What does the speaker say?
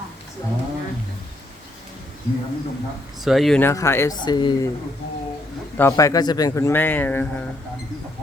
สวยอยู่นะคะ FC ต่อไปก็จะเป็นคุณแม่นะคะ การที่สพ.